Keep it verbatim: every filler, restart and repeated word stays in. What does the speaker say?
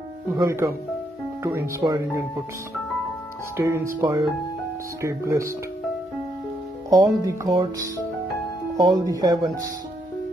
Welcome to Inspiring Inputs. Stay inspired, stay blessed. All the gods, all the heavens.